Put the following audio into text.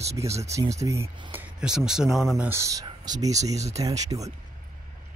Because it seems to be there's some synonymous species attached to it.